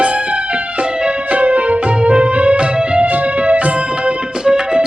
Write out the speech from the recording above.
(no speech)